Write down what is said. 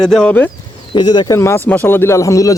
দেওয়া হবে। এই যে দেখেন মাছ, মাশাআল্লাহ দিলে আলহামদুলিল্লাহ।